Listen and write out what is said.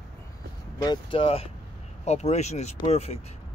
But operation is perfect.